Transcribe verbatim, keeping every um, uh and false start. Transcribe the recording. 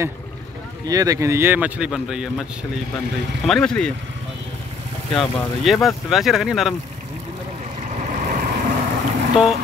ये देखें जी, ये मछली बन रही है, मछली बन रही है, हमारी मछली है, क्या बात है। ये बस वैसे रखनी है नरम। तो।